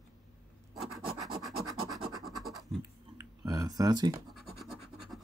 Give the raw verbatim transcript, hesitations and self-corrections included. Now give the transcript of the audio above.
Uh, thirty.